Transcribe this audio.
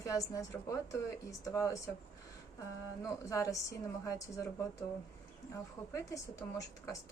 Пов'язане з роботою, і здавалося б, ну, зараз всі намагаються за роботу вхопитися, тому що така.